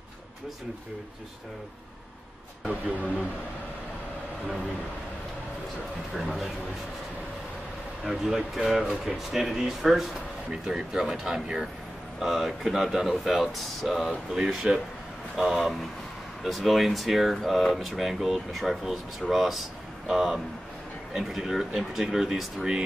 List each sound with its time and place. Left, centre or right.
6.1 s speech: centre
8.0 s speech: centre
14.3 s speech: centre